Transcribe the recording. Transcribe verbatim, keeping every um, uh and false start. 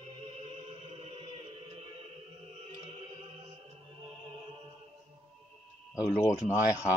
O Lord, my heart.